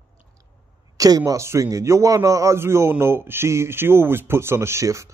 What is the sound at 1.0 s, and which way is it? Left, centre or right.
Speech, right.